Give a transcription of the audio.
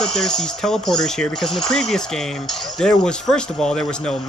That there's these teleporters here because in the previous game, there was, first of all, there was no